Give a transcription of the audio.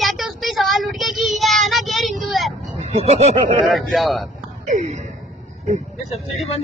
जाके उस पर सवाल उठ गए कि ये है ना गैर हिंदू है। क्या बात। सब्सिडी।